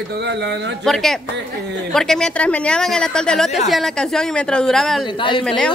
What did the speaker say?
Toda la noche. Porque mientras meneaban el atol de elote hacían la canción y mientras duraba el meneo.